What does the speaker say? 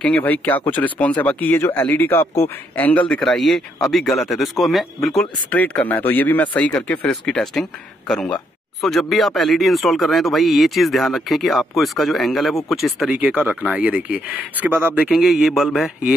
देखेंगे भाई क्या कुछ रिस्पॉन्स है। बाकी ये जो एलईडी का आपको एंगल दिख रहा है ये अभी गलत है, तो इसको हमें बिल्कुल स्ट्रेट करना है, तो ये भी मैं सही करके फिर इसकी टेस्टिंग करूंगा। सो जब भी आप एलईडी इंस्टॉल कर रहे हैं तो भाई ये चीज ध्यान रखें कि आपको इसका जो एंगल है वो कुछ इस तरीके का रखना है। ये देखिए, इसके बाद आप देखेंगे ये बल्ब है, ये।